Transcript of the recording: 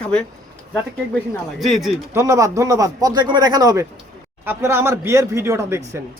হবে। যাতে কেক বেশি না লাগে। জি জি, ধন্যবাদ ধন্যবাদ। পর্যায়ক্রমে দেখানো হবে। আপনারা আমার বিয়ের ভিডিওটা দেখছেন।